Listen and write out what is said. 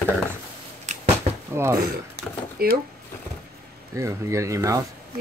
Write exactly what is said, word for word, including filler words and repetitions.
Cars. Oh, Ew. Ew, you get it in your mouth?